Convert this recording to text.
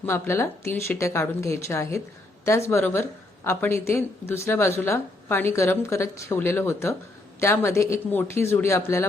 मग आपल्याला 3 शिट्ट्या काढून घ्यायच्या आहेत. त्याचबरोबर आपण इथे दुसऱ्या बाजूला पाणी गरम करत ठेवलेलं होतं, त्यामध्ये एक मोठी जुडी आपल्याला.